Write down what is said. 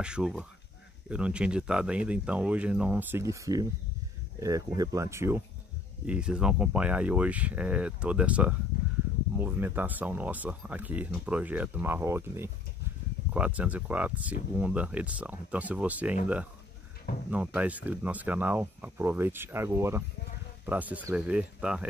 Chuva. Eu não tinha editado ainda, então hoje nós vamos seguir firme com o replantio. E vocês vão acompanhar aí hoje toda essa movimentação nossa aqui no projeto Mahogany 404, segunda edição. Então, se você ainda não está inscrito no nosso canal, aproveite agora para se inscrever, tá?